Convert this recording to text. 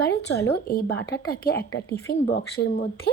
এবারে চলো এই বাটারটাকে একটা টিফিন বক্সের মধ্যে।